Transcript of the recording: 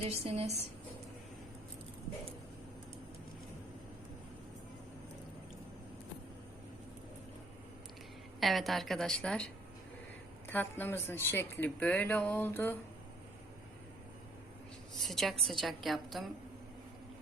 Evet arkadaşlar, tatlımızın şekli böyle oldu. Sıcak sıcak yaptım.